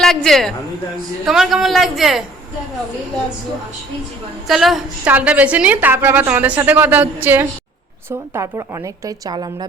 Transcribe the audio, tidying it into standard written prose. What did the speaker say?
লাগছে? তোমার কেমন লাগছে? চলো চালটা বেছে নিই, তারপর আবার তোমাদের সাথে কথা হচ্ছে। সো তারপর অনেকটাই চাল আমরা।